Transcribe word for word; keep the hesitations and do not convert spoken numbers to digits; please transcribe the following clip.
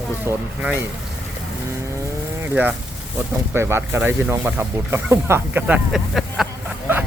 กุศลให้ อืมเดี๋ยวว่าต้องไปวัดก็ได้พี่น้องมาทำบุญกับโรงพยาบาลก็ได้